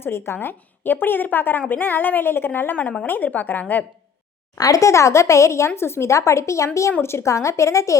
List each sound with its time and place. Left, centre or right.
0.0 s a woman's voice: left
4.5 s speech: left